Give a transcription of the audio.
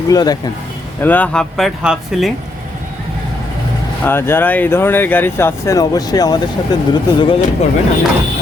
এগুলো দেখেন, এগুলো half pant half ceiling. আর যারা এই ধরনের গাড়ি চাচ্ছেন অবশ্যই আমাদের সাথে দ্রুত যোগাযোগ করবেন। আমি